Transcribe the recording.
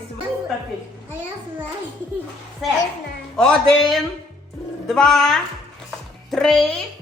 Звук такий. А я знаю. Все. Один, два, три.